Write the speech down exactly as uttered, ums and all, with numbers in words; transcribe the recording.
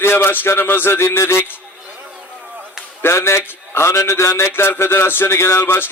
Belediye Başkanımızı dinledik. Dernek, Hanönü Dernekler Federasyonu Genel Başkanı.